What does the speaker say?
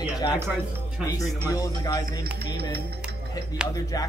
Jackson, Ace Steel is the guy's name, came in, hit the other Jackson.